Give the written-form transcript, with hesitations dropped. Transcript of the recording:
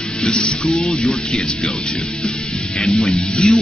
The school your kids go to. And when you